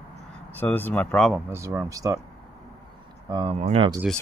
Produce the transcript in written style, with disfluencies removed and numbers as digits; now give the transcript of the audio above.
So this is my problem. This is where I'm stuck. I'm gonna have to do some.